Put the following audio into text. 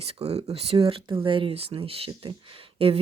Всю артилерію знищити. І